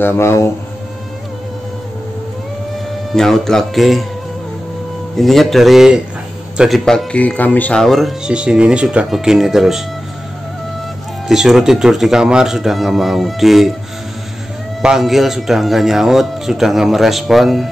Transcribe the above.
Nggak mau nyaut lagi. Intinya dari tadi pagi kami sahur, si Cindy ini sudah begini terus. Disuruh tidur di kamar sudah nggak mau, dipanggil sudah nggak nyaut, sudah nggak merespon.